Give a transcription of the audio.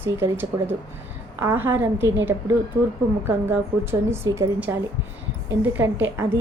స్వీకరించకూడదు. ఆహారం తినేటప్పుడు తూర్పు ముఖంగా కూర్చొని స్వీకరించాలి. ఎందుకంటే అది.